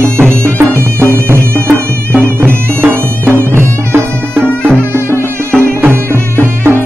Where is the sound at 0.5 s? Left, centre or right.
Right.